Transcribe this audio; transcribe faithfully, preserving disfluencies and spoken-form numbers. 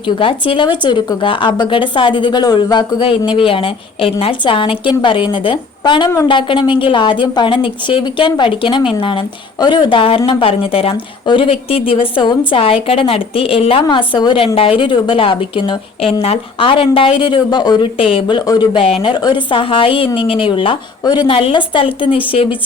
ചിലവ് ചുരുക്കുക, അപകട സാധ്യതകൾ ഒഴിവാക്കുക എന്നിവയാണ്. എന്നാൽ ചാണക്യൻ പറയുന്നത് പണം ഉണ്ടാക്കണമെങ്കിൽ ആദ്യം പണം നിക്ഷേപിക്കാൻ പഠിക്കണം എന്നാണ്. ഒരു ഉദാഹരണം പറഞ്ഞു തരാം. ഒരു വ്യക്തി ദിവസവും ചായക്കട നടത്തി എല്ലാ മാസവും രണ്ടായിരം രൂപ ലാഭിക്കുന്നു. എന്നാൽ ആ രണ്ടായിരം രൂപ ഒരു ടേബിൾ, ഒരു ബാനർ, ഒരു സഹായി എന്നിങ്ങനെയുള്ള ഒരു നല്ല സ്ഥലത്ത് നിക്ഷേപിച്ച.